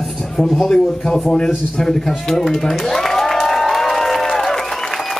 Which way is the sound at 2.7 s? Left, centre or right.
Centre.